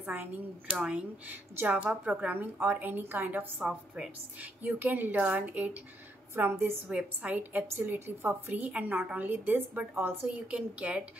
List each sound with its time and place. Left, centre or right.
0.0 s speech: right
0.8 s a woman's voice: centre
6.3 s a woman's voice: right
6.9 s a woman's voice: right
10.2 s a woman's voice: right